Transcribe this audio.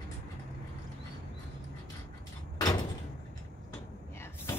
Yes.